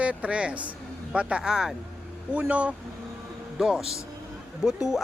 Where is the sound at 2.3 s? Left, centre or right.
Right.